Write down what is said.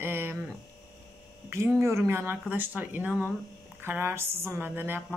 Bilmiyorum yani arkadaşlar, inanın kararsızım ben de ne yapmak.